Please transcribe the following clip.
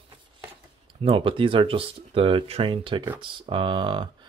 No, but these are just the train tickets.